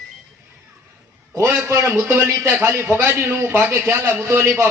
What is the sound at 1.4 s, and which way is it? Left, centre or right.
Speech, right.